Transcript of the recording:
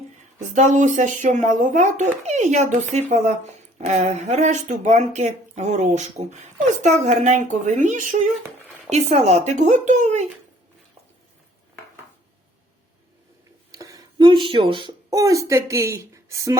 Здалося, що маловато, і я досипала решту банки горошку. Ось так гарненько вимішую, і салатик готовий. Ну що ж, ось такий.